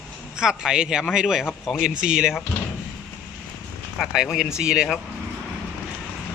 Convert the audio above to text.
คาดไถแถมมาให้ด้วยครับของ NC เลยครับ คาดไถของ NC เลยครับ